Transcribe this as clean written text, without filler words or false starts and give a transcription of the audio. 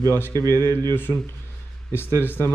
Başka bir yere elliyorsun. İster istemez.